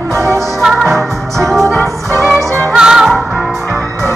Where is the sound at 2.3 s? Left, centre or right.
Right.